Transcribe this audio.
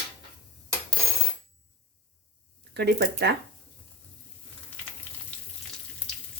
कढीपत्ता.